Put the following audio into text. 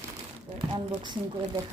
Unboxing করে দেখা।